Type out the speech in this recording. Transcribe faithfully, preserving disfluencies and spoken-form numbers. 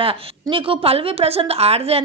నీకు పల్లవి ప్రశాంత్ ఆడదే.